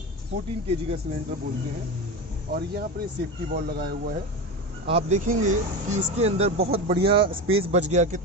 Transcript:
14 kg का cylinder बोलते हैं। और यहाँ पर सेफ्टी बॉल लगाया हुआ है। आप देखेंगे कि इसके अंदर बहुत बढ़िया स्पेस बच गया।